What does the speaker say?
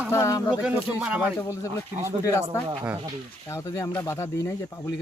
আমরা দেখতেছি সবাই তো বলতেছে বলে 30 ফুটের রাস্তা, তাও তো আমরা বাধা দিই নাই যে পাবলিক।